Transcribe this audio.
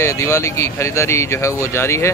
दिवाली की खरीदारी जो है वो जारी है।